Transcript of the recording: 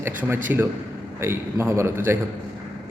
একসময় ছিল এই মহাভারত। যাই হোক।